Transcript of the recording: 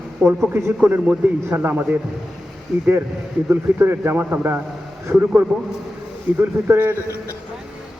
অল্প কিছুক্ষণের মধ্যে ইনশাল্লাহ আমাদের ঈদুল ফিতরের জামাত আমরা শুরু করব। ঈদুল ফিতরের।